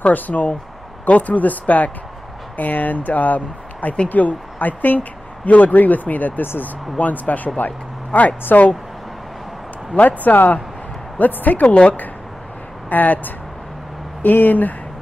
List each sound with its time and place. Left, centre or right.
0.1 s speech: left
9.9 s speech: left
12.9 s speech: left